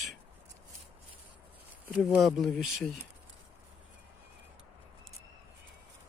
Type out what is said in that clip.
Привабливіший.